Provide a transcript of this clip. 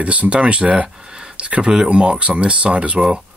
There's some damage there. There's a couple of little marks on this side as well.